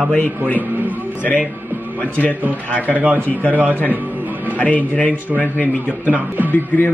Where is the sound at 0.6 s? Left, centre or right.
Right.